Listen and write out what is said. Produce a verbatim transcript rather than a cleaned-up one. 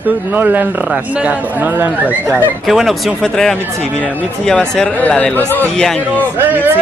No la han rascado, no la han rascado. Qué buena opción fue traer a Mitzi. Miren, Mitzi ya va a ser la de los tianguis. Mitzi.